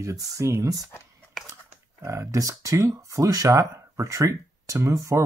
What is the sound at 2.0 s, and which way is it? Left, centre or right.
Speech, right.